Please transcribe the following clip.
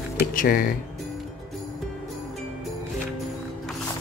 Picture.